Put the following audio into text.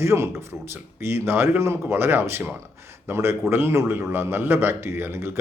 അധികമുണ്ട് ഫ്രൂട്ട്സിൽ. ഈ നാരുകൾ നമുക്ക് വളരെ ആവശ്യമാണ്. നമ്മുടെ കുടലിനുള്ളിലുള്ള നല്ല ബാക്ടീരിയ അല്ലെങ്കിൽ